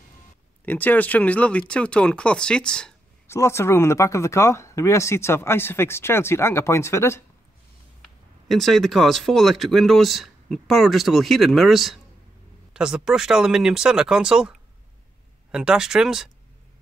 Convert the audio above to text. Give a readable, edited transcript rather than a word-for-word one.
The interior is trimmed with these lovely two-tone cloth seats. There's lots of room in the back of the car. The rear seats have Isofix child seat anchor points fitted. Inside the car is four electric windows and power adjustable heated mirrors. It has the brushed aluminium centre console and dash trims.